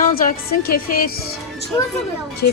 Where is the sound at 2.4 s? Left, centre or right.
Left.